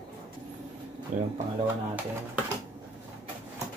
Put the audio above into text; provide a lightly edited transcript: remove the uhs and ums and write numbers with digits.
So, yung pangalawa natin.